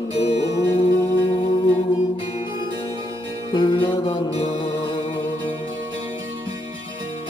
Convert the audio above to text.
흘러갔나.